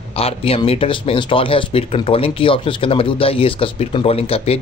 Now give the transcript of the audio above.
RPM metre इसमें install है। Speed controlling की ऑप्शन इसके अंदर मौजूद है। ये इसका स्पीड कंट्रोलिंग का पेज।